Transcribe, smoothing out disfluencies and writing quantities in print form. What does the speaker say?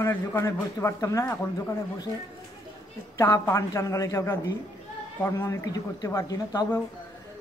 দোকানে বসতে পারতাম না, এখন দোকানে বসে চা পান টান গালে ওটা দিই। কর্ম আমি কিছু করতে পারছি না, তবেও।